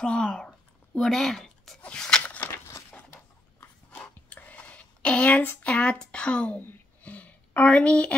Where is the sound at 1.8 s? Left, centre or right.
Left.